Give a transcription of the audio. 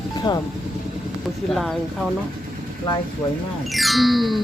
ครับดูสิลายของเขาเนาะ ลายสวยมาก อืม